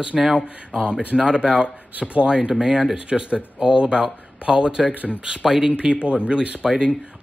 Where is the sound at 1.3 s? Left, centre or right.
Right.